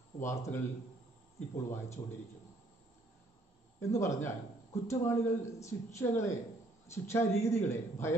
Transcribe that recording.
വാർത്തകൾ ഇപ്പോൾ വായിച്ചുകൊണ്ടിരിക്കുന്നു. എന്ന് പറഞ്ഞാൽ കുറ്റവാളികൾ ശിക്ഷാരീതികളെ.